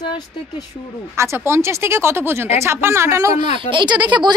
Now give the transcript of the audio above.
50 থেকে শুরু। আচ্ছা, 50 থেকে কত পর্যন্ত? 56, 58। এইটা দেখে বোঝা।